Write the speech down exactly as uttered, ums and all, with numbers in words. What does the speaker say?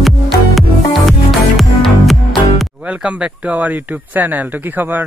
Welcome back to our YouTube channel. তো কি খবৰ?